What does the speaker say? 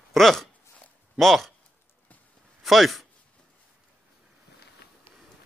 Rug. Maag. 5.